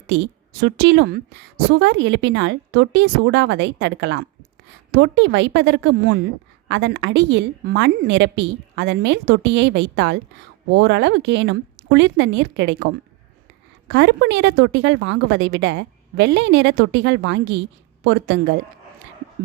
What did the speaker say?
சுற்றிலும் சுவர் எழுப்பினால் தொட்டி சூடாவதை தடுக்கலாம். தொட்டி வைப்பதற்கு முன் அதன் அடியில் மண் நிரப்பி அதன் மேல் தொட்டியை வைத்தால் ஓரளவுக்கேனும் குளிர்ந்த நீர் கிடைக்கும். கருப்பு நிற தொட்டிகள் வாங்குவதை விட வெள்ளை நிற தொட்டிகள் வாங்கி பொருத்துங்கள்.